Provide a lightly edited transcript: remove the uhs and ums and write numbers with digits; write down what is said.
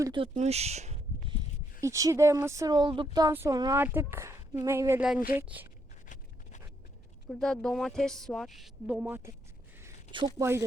Tutmuş. İçi de mısır olduktan sonra artık meyvelenecek. Burada domates var. Domates. Çok bayılıyorum.